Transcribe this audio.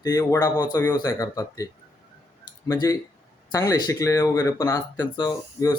ते वडापावचा व्यवसाय करतात. ते म्हणजे चांगले शिकलेले वगैरे, पण आज त्यांचं व्यवसाय.